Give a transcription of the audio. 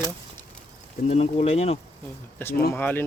Ganda ng kulay niya, no? Tapos mamahalin.